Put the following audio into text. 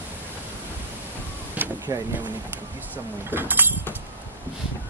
Okay, now we need to put this somewhere.